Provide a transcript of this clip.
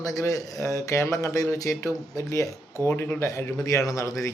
കേരളം കണ്ടതിൽ വെച്ച് ഏറ്റവും വലിയ കോടികളുടെ അഴിമതിയാണ് നടന്നിരിക്കുന്നത്.